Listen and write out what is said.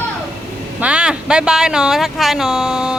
มา bye bye หน่อยทักทายหน่อ